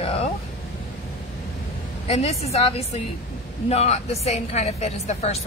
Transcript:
Go. And this is obviously not the same kind of fit as the first